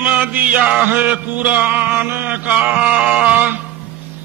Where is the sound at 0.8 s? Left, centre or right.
Right.